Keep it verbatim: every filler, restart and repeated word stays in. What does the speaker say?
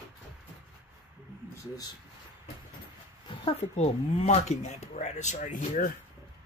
Use this perfect little marking apparatus right here.